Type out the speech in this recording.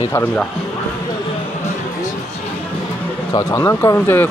다릅니다. 자, 장난감제.